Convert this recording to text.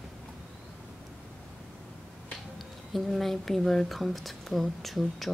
It may be very comfortable to draw.